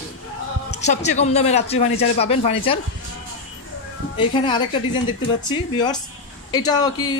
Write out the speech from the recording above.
সবচেয়ে কম দামে রাত্রি ফার্নিচারে পাবেন ফার্নিচার। এইখানে আরেকটা ডিজাইন দেখতে পাচ্ছি ভিউয়ার্স, এটাও কি?